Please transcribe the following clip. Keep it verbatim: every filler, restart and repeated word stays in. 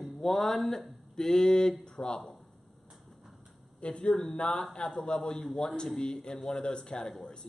One big problem. If you're not at the level you want to be in one of those categories.